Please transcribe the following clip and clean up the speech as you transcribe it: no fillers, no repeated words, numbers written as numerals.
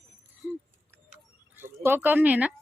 कोकम है ना?